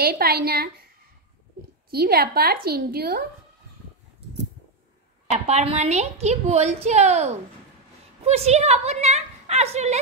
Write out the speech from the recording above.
পাই না। কি ব্যাপার চিন্টু? ব্যাপার মানে কি বলছো? খুশি হব না? আসলে।